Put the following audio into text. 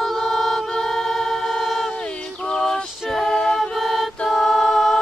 Соловейко щебетав.